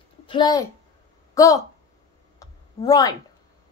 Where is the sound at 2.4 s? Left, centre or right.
Centre.